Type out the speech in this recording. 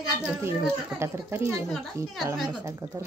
ଦେଖନ୍ତୁ, ଇଏ ହେଉଛି ଖଟା ତରକାରୀ, ଇଏ ହେଉଛି ପାଳଙ୍ଗ ଶାଗ।